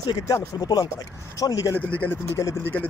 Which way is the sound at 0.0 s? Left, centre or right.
Left.